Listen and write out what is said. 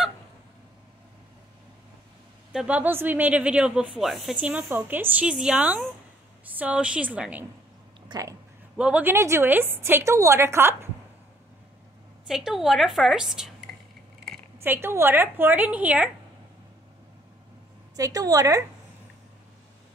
The bubbles we made a video of before. Fatima, focus. She's young, so she's learning. Okay. What we're gonna do is take the water cup. Take the water first. Take the water, pour it in here. Take the water.